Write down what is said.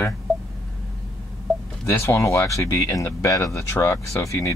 This one will actually be in the bed of the truck, so if you need